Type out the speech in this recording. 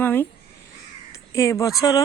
আমি। এ বছর।